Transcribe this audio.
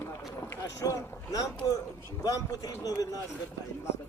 А що вам потрібно від нас, звертайтеся.